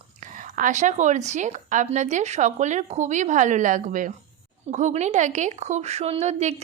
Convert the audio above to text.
আশা করছি আপনাদের সকলের খুবই ভালো লাগবে। ঘুগনিটাকে খুব সুন্দর দেখতে।